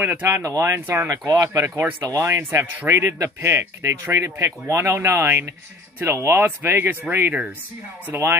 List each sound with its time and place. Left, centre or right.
0.0 s speech: right
0.4 s speech: right
0.7 s speech: right
1.0 s speech: right
8.1 s speech: right